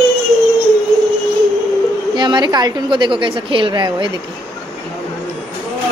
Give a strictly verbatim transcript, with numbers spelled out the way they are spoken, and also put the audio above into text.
ये हमारे कार्टून को देखो कैसा खेल रहा है वो, ये देखिए।